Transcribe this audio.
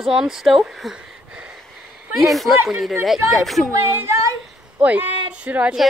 On still. You flip when you do that. You go. Wait, should I try?